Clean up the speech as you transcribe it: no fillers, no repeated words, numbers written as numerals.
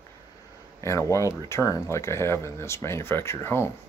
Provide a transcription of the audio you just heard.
And a wild return like I have in this manufactured home.